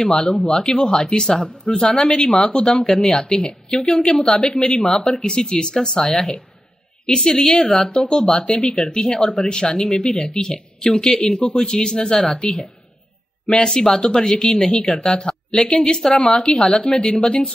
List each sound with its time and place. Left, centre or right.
0.0 s speech: centre
0.8 s a woman's voice: centre
7.9 s speech: centre
13.5 s speech: centre